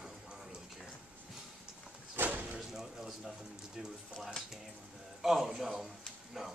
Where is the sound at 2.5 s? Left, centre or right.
Centre.